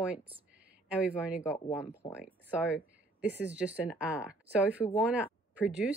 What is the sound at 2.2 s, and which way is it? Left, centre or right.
Speech, centre.